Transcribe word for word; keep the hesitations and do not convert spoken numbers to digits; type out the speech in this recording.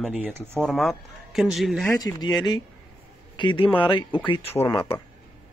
عملية ال format. كنجي للهاتف ديالي كيديماري وكيتفورماطا.